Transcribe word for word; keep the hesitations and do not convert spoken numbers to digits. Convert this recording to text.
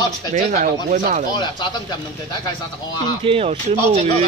没来我不会骂人。今天有虱目鱼。